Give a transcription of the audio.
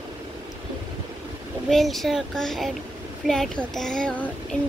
Whale shark का head flat होता है और इन।